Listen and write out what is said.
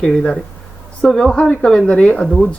ಕೇಳಿದ್ದಾರೆ. ಸೊ ವ್ಯವಹಾರಿಕವೆಂದರೆ ಅದು.